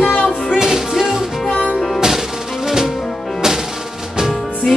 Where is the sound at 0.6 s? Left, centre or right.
Centre.